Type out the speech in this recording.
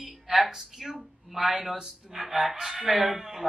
X cubed minus 2x squared.